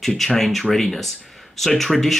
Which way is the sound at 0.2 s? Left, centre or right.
Centre.